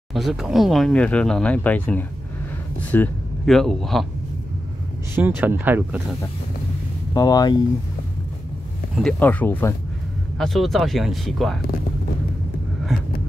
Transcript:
我是刚刚列车长，那110年10月5号，新城太鲁阁车站，拜拜。5点25分，他说造型很奇怪。